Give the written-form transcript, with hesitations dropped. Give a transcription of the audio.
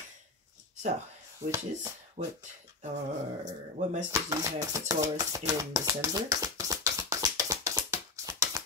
So, witches, what message do you have for Taurus in December?